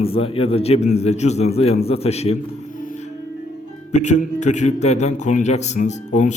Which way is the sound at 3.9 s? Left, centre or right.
Left.